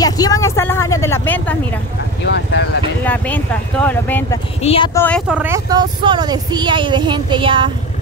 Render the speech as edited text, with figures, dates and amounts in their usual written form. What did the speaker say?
Y aquí van a estar las áreas de las ventas, mira. Aquí van a estar las ventas. Las ventas, todas las ventas. Y ya todos estos restos solo de silla y de gente ya.